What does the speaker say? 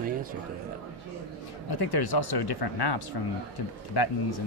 My answer to that. I think there's also different maps from Tibetans.